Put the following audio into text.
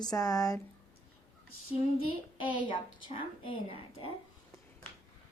Güzel. Şimdi E yapacağım. E nerede?